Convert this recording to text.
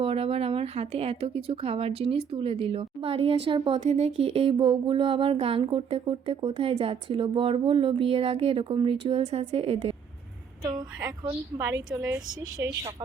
বর আবার আমার হাতে এত কিছু খাবার জিনিস তুলে দিল। বাড়ি আসার পথে দেখি এই বউগুলো আবার গান করতে করতে কোথায় যাচ্ছিল। বর বলল বিয়ের আগে এরকম রিচুয়ালস আছে এদের। তো এখন বাড়ি চলে এসেছি সেই সকাল।